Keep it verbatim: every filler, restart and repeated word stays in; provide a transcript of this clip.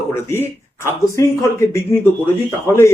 করে দিই, খাদ্য শৃঙ্খলকে বিঘ্নিত করে দিই, তাহলে।